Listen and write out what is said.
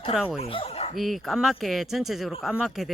더라고요. 이 까맣게 전체적으로 까맣게.